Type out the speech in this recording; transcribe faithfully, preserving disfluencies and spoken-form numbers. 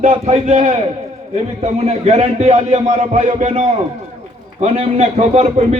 થઈ જાય એવી તમને ગેરંટી આલી અમારા ભાઈઓ બહેનો. અને એમને ખબર.